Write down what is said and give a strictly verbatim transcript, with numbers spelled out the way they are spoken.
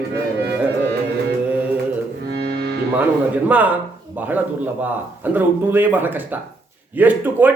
ಈ ಮಾನವನ ಜನ್ಮ ಬಹಳ ದುರ್ಲಭ. ಅಂದ್ರೆ ಹುಟ್ಟುವುದೇ ಬಹಳ ಕಷ್ಟ. ಎಷ್ಟು ಕೋಟಿ.